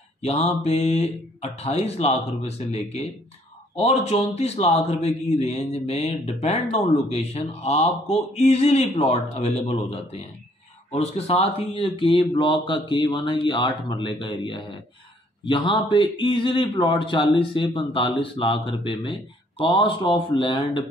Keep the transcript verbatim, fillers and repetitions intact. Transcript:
यहाँ पे अट्ठाईस लाख रुपए से लेके और चौंतीस लाख रुपए की रेंज में depend on location आपको easily plot available हो जाते हैं। और उसके साथ ही ये के ब्लॉक का के वन है, ये आठ मरले का एरिया है। यहाँ पे इजीली प्लॉट चालीस से पैंतालीस लाख रुपए में cost of land.